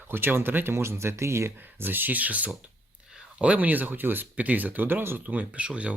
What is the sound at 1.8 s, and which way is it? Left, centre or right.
Speech, right.